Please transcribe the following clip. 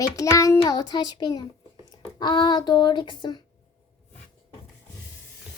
Bekle anne, o taç benim. Aa, doğru kızım.